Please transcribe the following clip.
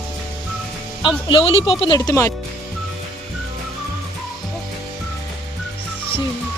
ആ ലോലിപോപ്പ് ഒന്ന് എടുത്ത് മാറ്റി.